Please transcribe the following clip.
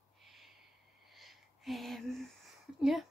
Yeah.